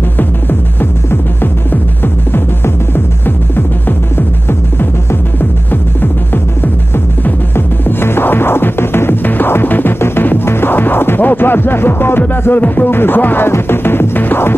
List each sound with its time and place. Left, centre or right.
1.1 s music: left
5.9 s music: left